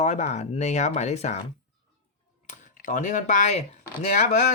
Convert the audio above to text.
บาทนะครับหมายเลข3ต่อเนื่องกันไปนะครับ